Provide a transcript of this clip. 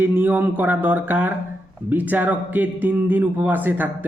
নিয়ম করা দরকার, বিচারককে 3 দিন উপবাসে থাকতে।